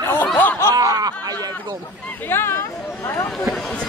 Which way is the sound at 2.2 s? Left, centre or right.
Left.